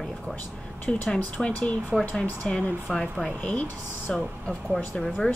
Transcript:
Of course. 2 times 20, 4 times 10, and 5 by 8. So, of course, the reverse.